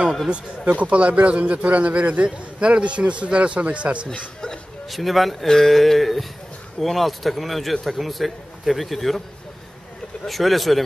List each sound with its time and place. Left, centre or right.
0.7 s a man's voice: right
4.8 s speech: centre
10.2 s speech: centre